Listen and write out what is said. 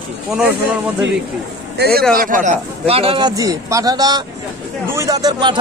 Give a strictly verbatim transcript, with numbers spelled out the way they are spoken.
পনেরো ষোলোর মধ্যে বিক্রি। এইটা হলো পাঠা। পাঠাটা, জি, পাঠাটা দুই দাঁতের পাঠা।